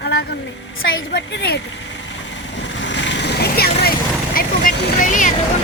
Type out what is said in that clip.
అలాగ ఉన్నాయి. సైజు బట్టి రేటు. అవి తెల్ల రొయ్యలు, అవి పొగట్టిన రొయ్యలు ఎర్రగా.